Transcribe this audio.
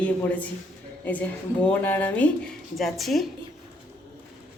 বেরিয়ে পড়েছি, এই যে বোন আর আমি যাচ্ছি।